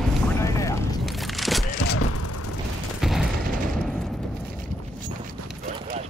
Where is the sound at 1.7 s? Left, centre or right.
Left.